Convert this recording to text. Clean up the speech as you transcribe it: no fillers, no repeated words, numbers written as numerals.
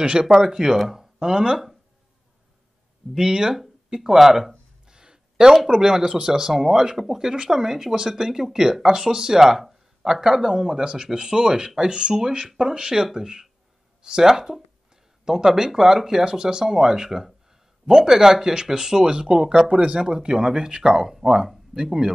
Repara aqui, ó, Ana, Bia e Clara. É um problema de associação lógica porque justamente você tem que o quê? Associar a cada uma dessas pessoas as suas pranchetas, certo? Então tá bem claro que é associação lógica. Vamos pegar aqui as pessoas e colocar, por exemplo, aqui, ó, na vertical. Ó, vem comigo.